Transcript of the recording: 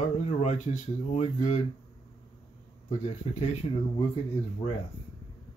Heart of the righteous is only good, but the expectation of the wicked is wrath.